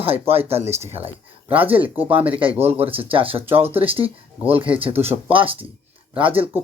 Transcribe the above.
হয় 45টি খেলায়। Brazil Copa আমেরিকায় গোল করেছে 434টি, গোল খেয়েছে 205টি। ব্রাজিল।